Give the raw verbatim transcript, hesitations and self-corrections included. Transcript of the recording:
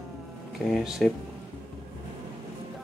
Oke, sip.